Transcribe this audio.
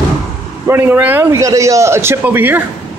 Running around, we got a chip over here.